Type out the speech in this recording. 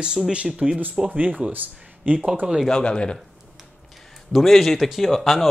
Substituídos por vírgulas. E qual que é o legal, galera? Do mesmo jeito aqui, ó, a